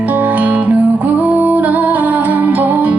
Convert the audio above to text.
누구나 한.